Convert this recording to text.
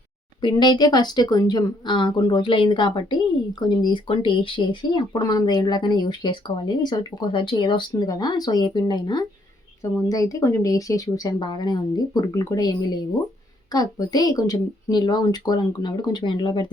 పిండి అయితే ఫస్ట్ కొంచెం కొన్ని రోజులు అయింది కాబట్టి కొంచెం తీసుకొని టేస్ట్ చేసి అప్పుడు మనం దేంట్లోకైనా యూస్ చేసుకోవాలి. సో ఒక్కోసారి చేదు వస్తుంది కదా, సో ఏ పిండి అయినా. సో ముందు అయితే కొంచెం టేస్ట్ చేసి చూసాను, బాగానే ఉంది, పురుగులు కూడా ఏమీ లేవు. కాకపోతే కొంచెం నిల్వ ఉంచుకోవాలనుకున్నప్పుడు కొంచెం ఎండలో పెడితే.